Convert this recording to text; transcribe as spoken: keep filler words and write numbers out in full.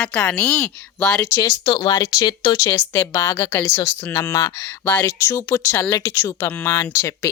కానీ వారి చేస్తో వారి చేత్తో చేస్తే బాగా కలిసి వస్తుందమ్మా, వారి చూపు చల్లటి చూపమ్మా అని చెప్పి.